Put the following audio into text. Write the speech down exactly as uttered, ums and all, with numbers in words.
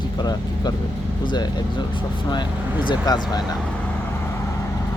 করা কী করবে বুঝে একজন সবসময় বুঝে কাজ হয় না।